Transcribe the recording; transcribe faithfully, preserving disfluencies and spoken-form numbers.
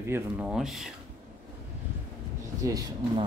Вернусь. Здесь у нас.